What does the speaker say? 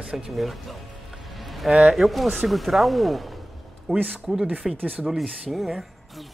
Interessante mesmo. Eu consigo tirar o escudo de feitiço do Lee Sin, né?